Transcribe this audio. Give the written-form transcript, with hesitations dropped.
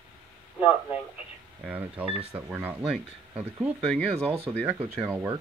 Not linked. And it tells us that we're not linked. Now the cool thing is also the echo channel works.